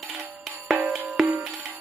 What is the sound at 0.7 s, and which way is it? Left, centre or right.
Music, centre.